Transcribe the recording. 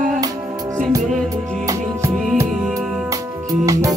Sem medo de mentir.